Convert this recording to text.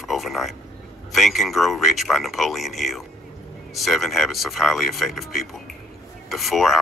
Overnight. Think and Grow Rich by Napoleon Hill. 7 Habits of Highly Effective People. The 4